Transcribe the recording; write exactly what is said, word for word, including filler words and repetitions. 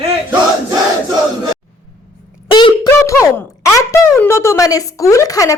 এই প্রথম এত উন্নত মানের স্কুল খানা।